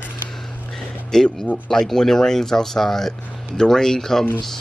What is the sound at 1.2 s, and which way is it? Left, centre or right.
Speech, left.